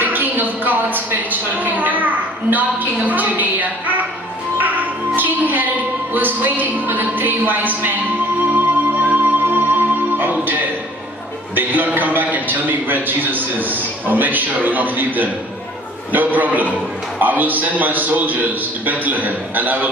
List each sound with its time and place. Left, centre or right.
0.0 s a sound: right
4.6 s music: right
6.1 s a man's voice: right
8.5 s music: right
11.5 s a man's voice: right